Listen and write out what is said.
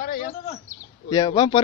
Ya, vamos.